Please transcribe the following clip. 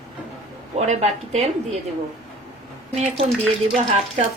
পরে বাকি তেল দিয়ে দেব। আমি এখন দিয়ে দিব হাফ চা।